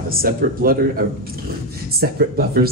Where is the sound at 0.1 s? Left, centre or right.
Right.